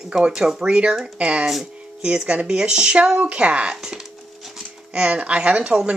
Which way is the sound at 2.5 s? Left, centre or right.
Right.